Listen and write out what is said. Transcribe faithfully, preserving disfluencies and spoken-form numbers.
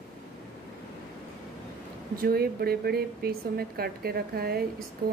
जो ये बड़े बड़े पीसों में काट के रखा है इसको।